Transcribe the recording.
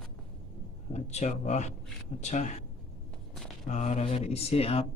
अच्छा वाह, अच्छा है। और अगर इसे आप।